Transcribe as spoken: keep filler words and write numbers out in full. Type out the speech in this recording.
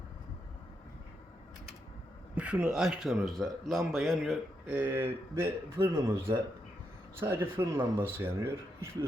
Şunu açtığımızda lamba yanıyor e, ve fırınımızda sadece fırın lambası yanıyor. Hiçbir